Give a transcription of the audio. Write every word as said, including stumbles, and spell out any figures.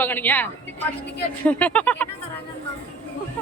வாங்குனீங்க? என்ன தராங்கன்னு.